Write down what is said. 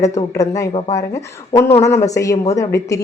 எடுத்து விட்டுருந்தேன். இப்போ பாருங்கள், ஒன்று ஒன்றா நம்ம செய்யும்போது அப்படியே திரி.